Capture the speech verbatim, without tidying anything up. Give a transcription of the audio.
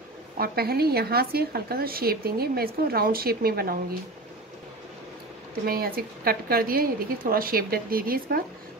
और पहले यहाँ से हल्का सा शेप देंगे। मैं इसको राउंड शेप में बनाऊंगी। तो मैं यहाँ से कट कर दिया, ये देखिए थोड़ा शेप दे दिया इस बार।